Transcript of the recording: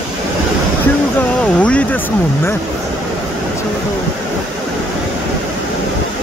急が多いですもんね。ちょうど。